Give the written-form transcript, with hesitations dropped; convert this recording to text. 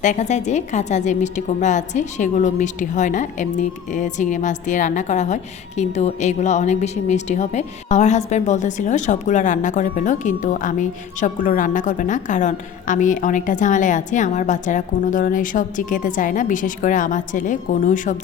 দেখা যায় যে কাঁচা যে মিষ্টি কুমড়া আছে সেগুলো মিষ্টি হয় না, এমনি চিংড়ি মাছ দিয়ে রান্না করা হয়, কিন্তু এগুলো অনেক বেশি মিষ্টি হবে। আমার হাজব্যান্ড বলতেছিল সবগুলো রান্না করে ফেলো, কিন্তু আমি সবগুলো রান্না করবে না, কারণ আমি অনেকটা ঝামেলায় আছি। আমার বাচ্চারা কোনো ধরনের সবজি খেতে চায় না, বিশেষ করে আমার ছেলে কোনো সবজি।